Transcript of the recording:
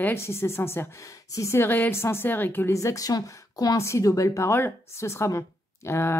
Si c'est sincère. Si c'est réel, sincère et que les actions coïncident aux belles paroles, ce sera bon.